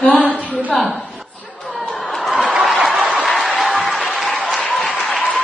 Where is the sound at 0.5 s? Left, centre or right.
Right.